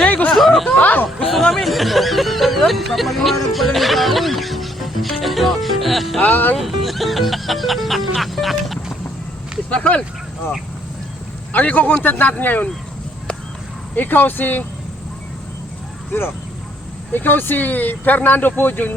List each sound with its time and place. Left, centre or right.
0.0 s a sound: left
0.3 s a sound: centre
0.8 s chatter: left
1.2 s speech: centre
6.1 s speech: left
6.6 s speech: centre
9.6 s speech: left
11.5 s speech: left
13.9 s speech: left
17.1 s speech: left